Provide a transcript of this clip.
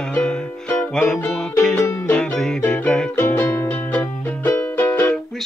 While I'm walking my baby back home. We